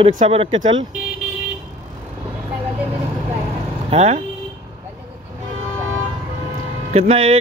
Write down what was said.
Rickshaw पर रख के चल। हैं कितना?